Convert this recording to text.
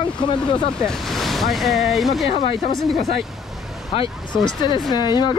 コメントくださって、はい、今県ハワイ楽しんでください。はい、そしてですね、今